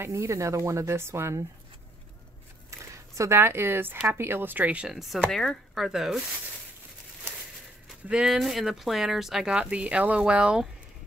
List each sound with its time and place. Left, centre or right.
0.0 s speech: right
3.2 s a woman's voice: right
4.8 s speech: centre
8.1 s speech: centre